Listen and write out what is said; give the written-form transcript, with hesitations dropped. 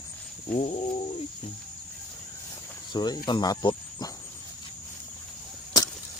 โอ้ย สวยมันหมาตด